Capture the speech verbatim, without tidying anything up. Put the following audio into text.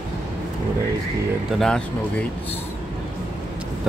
Over there is the international gates.